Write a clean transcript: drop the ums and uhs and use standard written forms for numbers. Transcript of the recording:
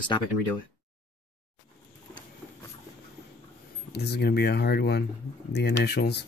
Stop it and redo it. This is going to be a hard one. The initials.